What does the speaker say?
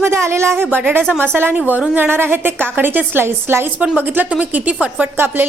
मध्ये आलेला आहे बटाट्याचा मसाला आणि वरून जाणार आहे ते काकडीचे स्लाइस. स्लाइस पण बघितलं तुम्ही किती फटफट कापलेले.